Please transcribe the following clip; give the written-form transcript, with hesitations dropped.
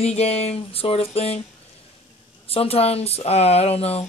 Game sort of thing. Sometimes, I don't know.